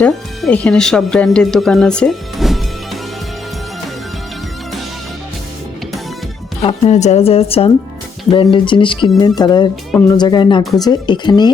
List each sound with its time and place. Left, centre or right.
0.0 s speech: centre
6.6 s speech: left